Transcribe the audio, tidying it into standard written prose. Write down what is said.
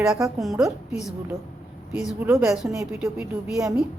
রাখা কুমড়োর পিসগুলো বেসনে এপিটোপি ডুবিয়ে আমি।